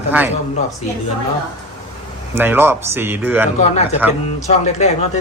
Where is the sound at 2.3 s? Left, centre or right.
Centre.